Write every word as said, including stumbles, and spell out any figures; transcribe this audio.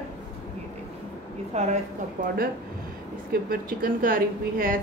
ये देखिए, ये सारा इसका बॉर्डर, इसके ऊपर चिकनकारी भी है।